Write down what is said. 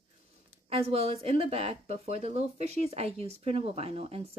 As well as in the back, but for the little fishies, I used printable vinyl. And